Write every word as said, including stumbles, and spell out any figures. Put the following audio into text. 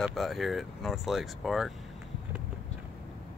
Up out here at North Lakes Park.